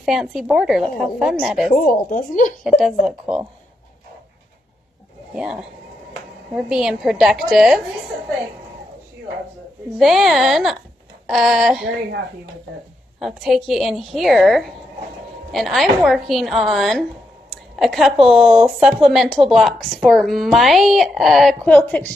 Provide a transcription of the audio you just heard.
Fancy border. Look how fun that is. Cool, doesn't it? It does look cool. Yeah. We're being productive. What does Lisa think? She loves it. Then, very happy with it. I'll take you in here, and I'm working on a couple supplemental blocks for my Quiltix.